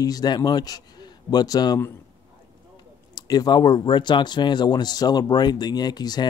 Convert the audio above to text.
that much. But if I were Red Sox fans, I want to celebrate the Yankees.